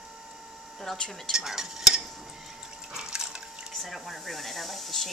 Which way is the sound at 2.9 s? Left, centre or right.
Centre.